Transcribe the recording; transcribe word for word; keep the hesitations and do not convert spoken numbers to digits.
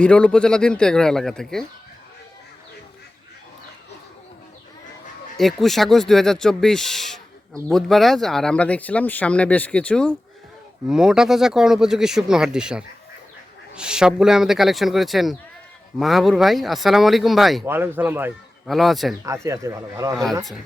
বিরল উপজেলাধীন তেঘরা এলাকা থেকে একুশ আগস্ট দুই হাজার চব্বিশ বুধবার আজ। আর আমরা দেখছিলাম সামনে বেশ কিছু মোটা তাজা করণ উপযোগী শুকনো হাড্ডি সার, সবগুলো আমাদের কালেকশন করেছেন মাহাবুর ভাই। আসসালামু আলাইকুম ভাই। ওয়ালাইকুম সালাম ভাই। ভালো আছেন? আছি আছি ভালো ভালো আছেন না? আচ্ছা।